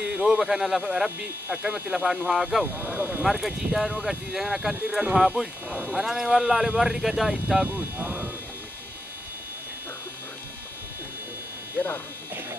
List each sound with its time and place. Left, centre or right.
0.0 s speech: centre
1.5 s speech: centre
2.2 s speech: centre
2.7 s speech: left
3.0 s speech: centre
3.3 s speech: centre
7.6 s speech: right